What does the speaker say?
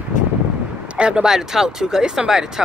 I have nobody to talk to, because it's somebody to talk.